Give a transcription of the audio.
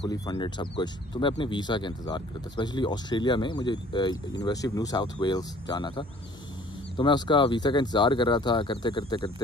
Fully funded सब कुछ। तो मैं अपने वीज़ा का इंतज़ार कर रहा था, स्पेशली ऑस्ट्रेलिया में मुझे university of new south Wales जाना था। तो मैं उसका वीज़ा का इंतज़ार कर रहा था, करते करते करते।